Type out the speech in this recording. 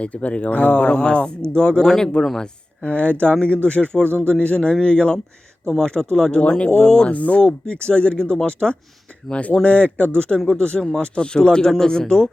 যাইতে পারে, অনেক বড় মাছ। দোয়া করেন। অনেক বড় মাছ। হ্যাঁ, এই তো আমি কিন্তু শেষ পর্যন্ত নিচে নামিয়ে গেলাম তো মাছটা তোলার জন্য। অনেক বড় মাছ। ও নো, বিগ সাইজের কিন্তু মাছটা। মাছ অনেকটা দুষ্টামি করতেছে মাছটা তোলার জন্য কিন্তু।